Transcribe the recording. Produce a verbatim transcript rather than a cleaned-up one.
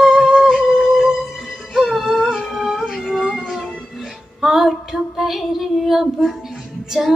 आठ पहर अब।